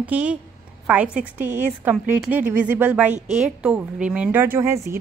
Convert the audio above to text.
कि 560 is completely divisible by 8, तो reminder जो है 0।